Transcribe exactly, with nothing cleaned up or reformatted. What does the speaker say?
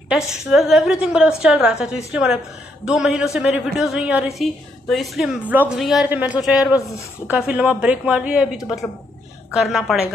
Test everything मतलब चल रहा था, तो इसलिए मतलब दो महीनों से मेरी वीडियोस नहीं आ रही थी, तो इसलिए व्लॉग्स नहीं आ रहे थे। मैंने सोचा यार बस काफ़ी लंबा ब्रेक मार लिया है अभी, तो मतलब करना पड़ेगा।